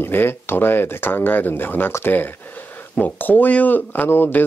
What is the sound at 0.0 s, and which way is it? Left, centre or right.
Speech, left.